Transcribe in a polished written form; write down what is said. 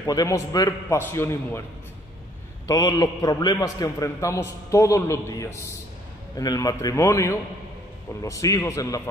Podemos ver pasión y muerte. Todos los problemas que enfrentamos todos los días, en el matrimonio, con los hijos, en la familia.